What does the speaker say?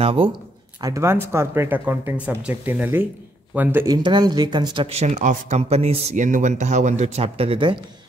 ನಾವು advance corporate accounting ಸಬ್ಜೆಕ್ಟಿನಲ್ಲಿ ಒಂದು internal reconstruction of companies ಎನ್ನುವಂತಹ ಒಂದು ಚಾಪ್ಟರ್ ಇದೆ.